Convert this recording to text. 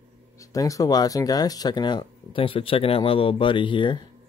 So thanks for watching, guys. Thanks for checking out my little buddy here.